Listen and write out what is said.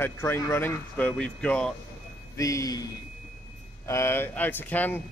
Crane running, but we've got the outer can.